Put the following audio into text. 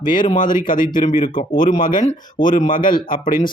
வேறு மாதிரி கதை திரும்பி இருக்கும். ஒரு மகன் ஒரு மகள் அப்படின்னு.